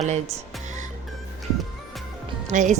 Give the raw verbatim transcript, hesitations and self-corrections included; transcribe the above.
College. এই।